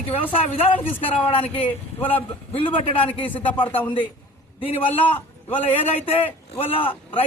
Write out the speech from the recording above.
వ్యవసాయ విధానాలు తీసుకురావడానికి ఇవాళ బిల్లు పెట్టడానికి సిద్ధపడతా ఉంది. దీనివల్ల ఇవాళ ఏదైతే ఇవాళ.